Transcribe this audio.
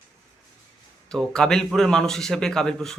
তো কাবিলপুরের মানুষ হিসেবে কাবিলপুর।